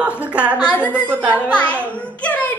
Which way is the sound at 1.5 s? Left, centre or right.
Centre.